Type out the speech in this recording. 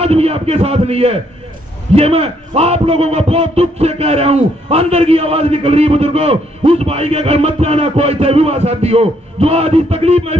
भी आपके साथ नहीं है। ये मैं आप लोगों को बहुत दुख से कह रहा हूं, अंदर की आवाज निकल रही है बुजुर्गों, उस भाई के घर मत जाना, कोई चाहे विवाह शादी हो, जो आज इस तकलीफ में।